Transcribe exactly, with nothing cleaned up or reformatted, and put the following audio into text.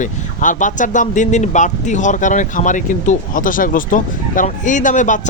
আর বাচ্চার দাম দিন দিন বাড়তি হওয়ার কারণে খামারে কিন্তু হতাশাগ্রস্ত, কারণ এই দামে বাচ্চা।